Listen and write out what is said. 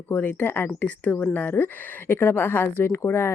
అయితే అంటిస్తూ ఉన్నారు. ఇక్కడ మా హస్బెండ్ కూడా.